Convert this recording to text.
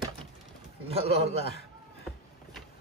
နီၢ်လီၤသး.